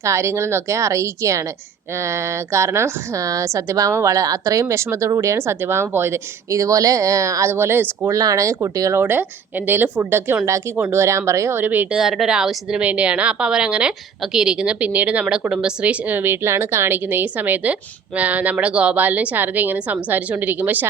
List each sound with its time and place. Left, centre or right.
0.0 s speech: right
8.1 s speech: right
9.0 s a woman's voice: right
11.5 s a woman's voice: right
11.9 s a woman's voice: centre; by 20.8 s right